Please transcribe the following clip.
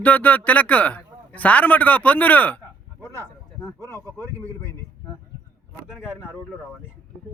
వద్దు తిలక్ సారు మట్టుకో పొందురు. పూర్ణ ఒక కోరిక మిగిలిపోయింది. వర్ధన్ గారిని ఆ రోడ్లో రావాలి.